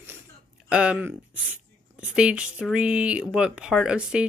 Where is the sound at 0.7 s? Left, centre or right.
Centre.